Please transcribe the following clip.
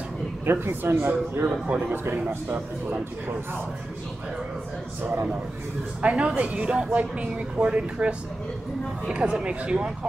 They're concerned that your recording is getting messed up because I'm too close. So I don't know. I know that you don't like being recorded, Chris, because it makes you uncomfortable.